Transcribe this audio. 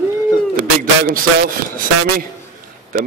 The big dog himself, Sammy. The